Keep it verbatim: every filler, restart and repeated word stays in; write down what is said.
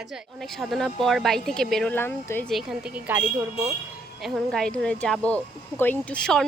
অনেক সাধনার পর বাড়ি থেকে বেরোলাম। তো এই যে এখান থেকে গাড়ি ধরবো, এখন গাড়ি ধরে যাব, গোয়িং টু স্বর্ণ।